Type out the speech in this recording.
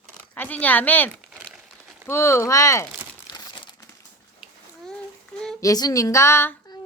하진이 아멘. 부활. 예수님과.